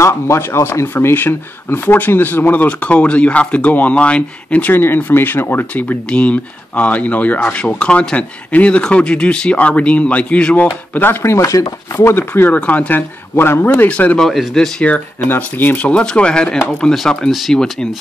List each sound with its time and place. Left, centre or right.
0.0 s speech: left
1.0 s speech: left
7.8 s speech: centre
11.2 s chopping: left
12.0 s speech: left
12.5 s speech: left
13.8 s speech: centre
14.2 s speech: centre
15.2 s speech: left
15.9 s speech: centre